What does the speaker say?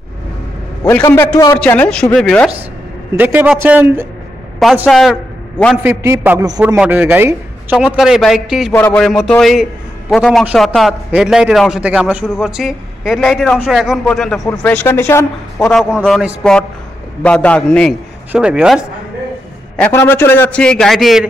Welcome back to our channel. Supriyo viewers, দেখতে পাচ্ছেন Pulsar 150 Paglu 4 মডেলের গাড়ি। চমৎকার এই বাইকটি বরাবরের মতোই প্রথম অংশ অর্থাৎ হেডলাইটের অংশ থেকে আমরা শুরু করছি। হেডলাইটের অংশ এখন পর্যন্ত full fresh condition, কোথাও কোনো ধরনের স্পট বা দাগ নেই। সুপ্রিয় ভিউয়ার্স, এখন আমরা চলে যাচ্ছি গাড়িটির।